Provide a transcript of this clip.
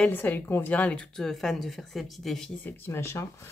Elle, ça lui convient, elle est toute fan de faire ses petits défis, ses petits machins.